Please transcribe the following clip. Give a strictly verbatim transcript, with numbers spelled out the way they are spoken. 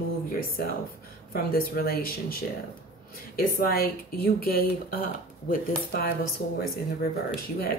Move yourself from this relationship. It's like you gave up with this Five of Swords in the reverse. You had